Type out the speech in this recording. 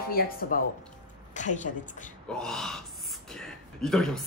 焼きそばを会社で作る。わあ、すげえ。いただきます。